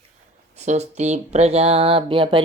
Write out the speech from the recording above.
സ്വസ്തി പ്രജാഭ്യ.